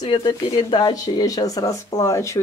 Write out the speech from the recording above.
Цветопередачи, я сейчас расплачусь.